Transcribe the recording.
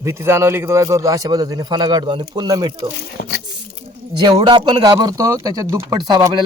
भीती जाणवली की तो काय करतो, अशा पद्धतीने फणा काढतो आणि पुन्हा मिटतो. जेवढं आपण घाबरतो त्याच्यात दुप्पट साप आपल्याला.